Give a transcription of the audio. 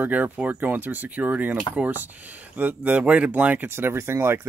Airport, going through security, and of course the weighted blankets and everything like